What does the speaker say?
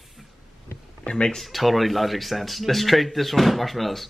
It makes totally logic sense. Let's trade this one with marshmallows.